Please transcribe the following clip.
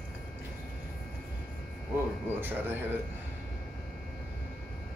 We'll try to hit it.